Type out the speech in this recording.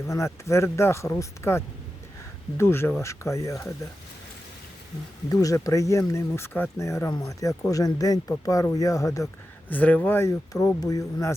Вона тверда, хрустка, дуже важка ягода. Дуже приємний мускатний аромат. Я кожен день по пару ягодок зриваю, пробую. У нас